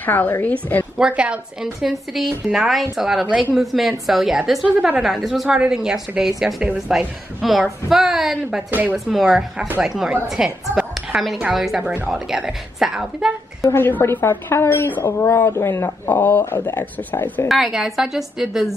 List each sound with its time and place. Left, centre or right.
0.0 s speech: left
0.9 s a woman's voice: centre
1.8 s a woman's voice: centre
4.6 s a woman's voice: right
5.0 s a woman's voice: centre
10.7 s a sound: centre
11.1 s a woman's voice: centre
13.6 s a woman's voice: left
15.1 s a woman's voice: left
15.4 s speech: left
17.5 s a woman's voice: centre